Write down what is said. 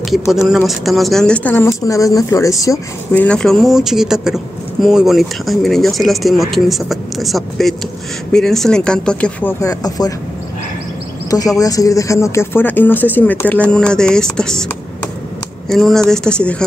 Aquí poner una maceta más grande. Esta nada más una vez me floreció. Miren, una flor muy chiquita, pero muy bonita. Ay, miren, ya se lastimó aquí mi zapeto. Miren, se le encantó aquí afuera. Entonces la voy a seguir dejando aquí afuera y no sé si meterla en una de estas. En una de estas y dejar.